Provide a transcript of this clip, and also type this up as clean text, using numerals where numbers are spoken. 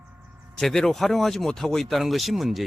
제대로 활용하지 못하고 있다는 것이 문제.